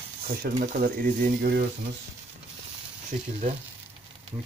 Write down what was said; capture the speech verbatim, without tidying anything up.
Kaşarın ne kadar eridiğini görüyorsunuz. Bu şekilde.